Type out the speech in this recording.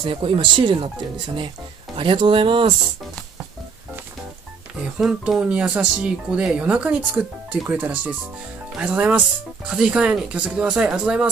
ね、これ今シールになってるんですよね。ありがとうございます。本当に優しい子で夜中に作ってくれたらしいです。ありがとうございます。風邪ひかないように気をつけてください。ありがとうございます。